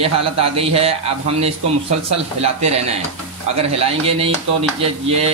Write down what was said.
ये हालत आ गई है। अब हमने इसको मुसलसल हिलाते रहना है। अगर हिलाएंगे नहीं तो नीचे ये।